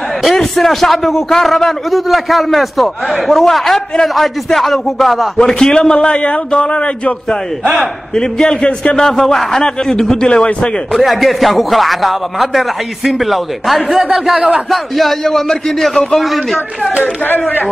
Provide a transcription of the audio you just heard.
Ciirsina shacbigu kaa rabaan cudud la kaalmaysto. War waa ceeb inaad caajistay cadow ku gaadaa. War kiilo malaaya $1 ay joogtaaye. Hilibgeelka iska dhaafa, waxa xanaaqa idinku dilay waa isage. Waryaa geedkan ku kala carraaba, ma haddeer raxayisiin bilowdeen? Hantida dalkaaga wax ka Yahayo waa markiinni qowqowdiinni.